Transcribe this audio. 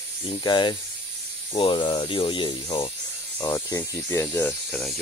应该过了6月以后，天气变热，可能就。